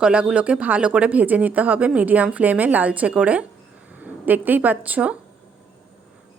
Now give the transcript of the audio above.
কলাগুলোকে ভালো করে ভেজে নিতে হবে মিডিয়াম ফ্লেমে লালচে করে। দেখতেই পাচ্ছ।